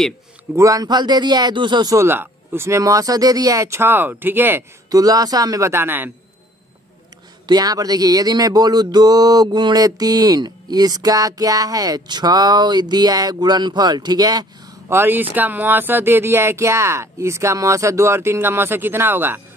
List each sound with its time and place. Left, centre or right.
0.6 s a sound: right
2.0 s speech: right
4.9 s speech: right
5.7 s a man's voice: right
7.4 s a sound: right
14.9 s speech: right